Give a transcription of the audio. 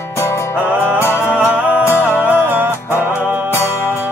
Ah, ah, ah.